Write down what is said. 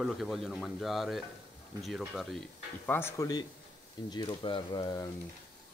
Quello che vogliono mangiare in giro per i pascoli, in giro per